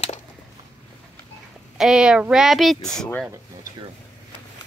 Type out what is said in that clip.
A rabbit. It's a rabbit. Let's go.